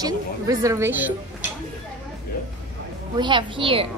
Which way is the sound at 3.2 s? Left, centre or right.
Centre.